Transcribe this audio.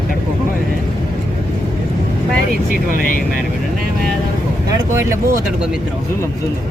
તડકો ઘણો છે. બારી સીટ વાળા એ મારે ને તડકો. તડકો એટલે બહુ તડકો મિત્રો. જુલમ જુલમ.